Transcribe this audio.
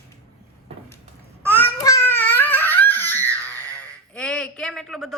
એ કેમ એટલો બધો?